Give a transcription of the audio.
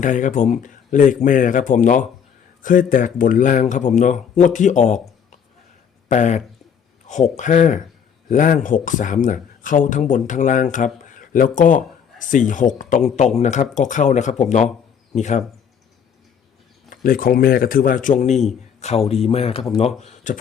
ได้ครับผม เลขแม่ครับผมเนาะ เคยแตกบนล่างครับผมเนาะ งวดที่ออก 865 ล่าง 63 น่ะ เข้าทั้งบนทั้งล่างครับ แล้วก็ 46 ตรงๆ นะครับ ก็เข้านะครับผมเนาะ นี่ครับ เลขของแม่ก็ถือว่าช่วงนี้เข้าดีมากครับผมเนาะ